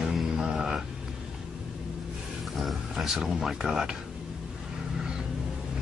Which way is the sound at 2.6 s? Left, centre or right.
Centre.